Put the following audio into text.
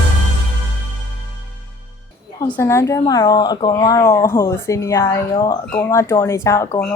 ဟုတ်ဇာတ်လမ်းတွဲမှာတော့အကုန်လုံးကတော့ဟိုစီနီယာတွေရောအကုန်လုံးကတော်နေကြအကုန်လုံး။